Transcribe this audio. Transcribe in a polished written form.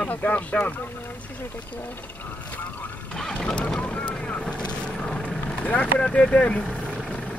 Dam, dam. This is ridiculous. Ndĩrakwĩra ndĩ ndemu.